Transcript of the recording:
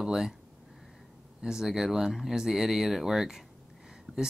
Lovely. This is a good one. Here's the idiot at work. This